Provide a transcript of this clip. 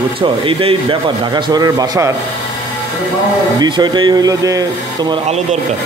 বুঝছো? এইটাই ব্যাপার ঢাকা শহরের বাসার বিষয়টাই হইল যে তোমার আলো দরকার।